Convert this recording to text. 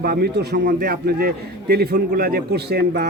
বা মৃত্যু সম্বন্ধে আপনি যে টেলিফোনগুলো যে করছেন বা।